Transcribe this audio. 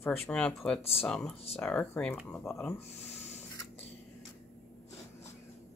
First, we're going to put some sour cream on the bottom.